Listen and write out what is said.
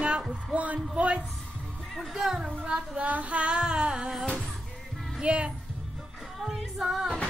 Out with one voice. We're gonna rock the house. Yeah. Arms on.